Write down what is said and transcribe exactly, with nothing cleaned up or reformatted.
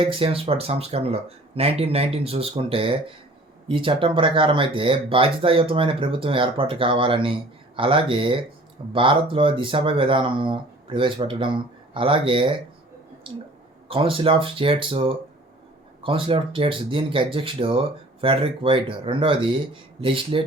Chelmsford సంస్కరణలు nineteen nineteen చూసుకుంటే ఈ చట్టం ప్రకారం అయితే బాధ్యతాయుతమైన ప్రభుత్వం ఏర్పాటు కావాలని, అలాగే భారత్లో దిశ విధానము ప్రవేశపెట్టడం, అలాగే Council of States Council of States దీనికి అధ్యక్షుడు ఫెడరిక్ వైట్. రెండవది లెజిస్లేటివ్.